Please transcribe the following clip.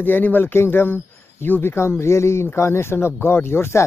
The animal kingdom, you become really incarnation of God yourself.